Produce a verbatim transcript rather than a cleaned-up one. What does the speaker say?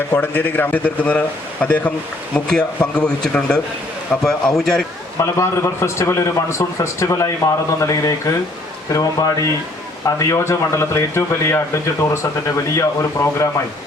കോടഞ്ചേരി ഗ്രാമത്തിൽ തീർക്കുന്നതിന് അദ്ദേഹം മുഖ്യ പങ്ക് വഹിച്ചിട്ടുണ്ട്. അപ്പോൾ ഔപചാരിക മലബാർ റിവർ ഫെസ്റ്റിവൽ ഒരു മൺസൂൺ ഫെസ്റ്റിവലായി മാറുന്ന നിലയിലേക്ക് തിരുവമ്പാടി ആ നിയോജക മണ്ഡലത്തിലെ ഏറ്റവും വലിയ അഡ്വഞ്ചർ ടൂറിസത്തിന്റെ വലിയ ഒരു പ്രോഗ്രാമായി.